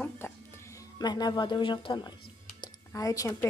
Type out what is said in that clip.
Jantar. Mas minha avó deu janta a nós. Aí eu tinha pego.